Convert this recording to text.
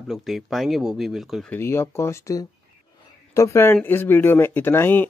लोग देख पाएंगे, वो भी बिल्कुल free of cost. तो फ्रेंड इस वीडियो में इतना ही।